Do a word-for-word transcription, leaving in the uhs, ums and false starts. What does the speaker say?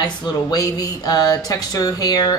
Nice little wavy uh, texture hair.